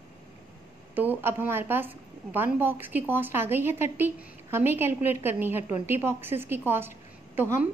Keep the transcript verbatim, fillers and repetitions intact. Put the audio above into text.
तो अब हमारे पास वन बॉक्स की कॉस्ट आ गई है थर्टी, हमें कैलकुलेट करनी है ट्वेंटी बॉक्सेस की कॉस्ट। तो हम।